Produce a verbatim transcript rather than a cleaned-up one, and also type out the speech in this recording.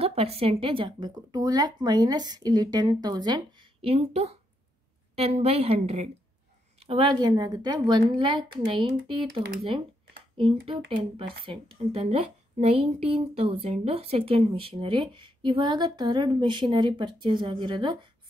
Percentage ಹಾಕಬೇಕು. Two lac minus ಇಲ್ಲಿ ten thousand into ten by hundred. ಅವಾಗ ಏನಾಗುತ್ತೆ? One lakh ninety thousand into ten percent ಅಂತಂದರೆ nineteen thousand second machinery. ಇವಾಗ third machinery purchase ಆಗಿರೋದು.